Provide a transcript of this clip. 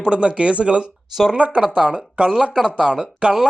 പ്പെടുന്ന കേസുകൾ സ്വർണ്ണക്കടത്താണ്, കള്ളക്കടത്താണ്, കള്ള.